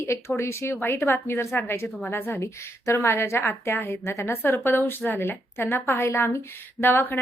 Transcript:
एक थोडीशी वाईट बातमी जर सांगायची तुम्हाला झाली तर माझ्या ज्या आत्या आहेत ना, त्यांना सर्पदंश झालेला आहे. त्यांना पाहायला आम्ही दवाखान्यात.